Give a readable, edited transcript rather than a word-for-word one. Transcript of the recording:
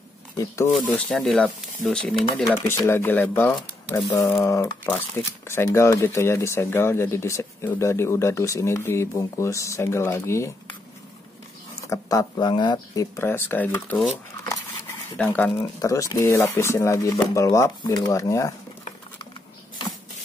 Itu dusnya dus ininya dilapisi lagi label plastik segel gitu ya, disegel. Jadi udah dus ini dibungkus segel lagi, ketat banget, dipres kayak gitu. Sedangkan terus dilapisin lagi bubble wrap di luarnya.